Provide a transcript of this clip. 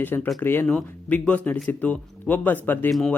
ಪ್ರಕ್ರಿಯೆಯನ್ನು big boss ನಡೆಸಿತ್ತು. ಒಬ್ಬ ಸ್ಪರ್ಧಿ ಮೂವರ.